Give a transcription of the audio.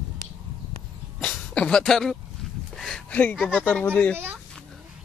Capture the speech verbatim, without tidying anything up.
Avatar. Lagi avatar mo na yun.